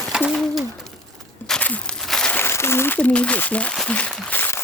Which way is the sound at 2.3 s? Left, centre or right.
Left.